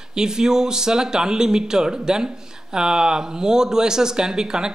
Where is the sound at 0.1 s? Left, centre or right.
Right.